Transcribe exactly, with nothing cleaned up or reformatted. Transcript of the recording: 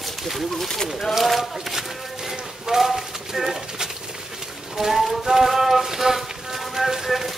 やつに割って小皿集めて。